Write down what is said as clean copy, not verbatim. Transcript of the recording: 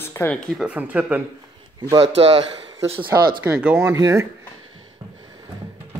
Just kind of keep it from tipping. But this is how it's going to go on here.